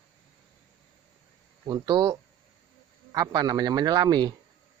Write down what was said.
Untuk apa namanya, menyelami.